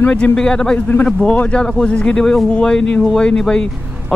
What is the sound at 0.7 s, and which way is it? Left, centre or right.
Speech, left.